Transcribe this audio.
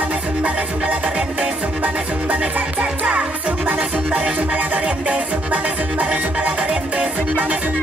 Me zumba, resumba la corriente, zumba, me zumba, me cha cha cha. Zumba, me zumba, resumba la corriente, zumba, me zumba, resumba la corriente, zumba, me zumba.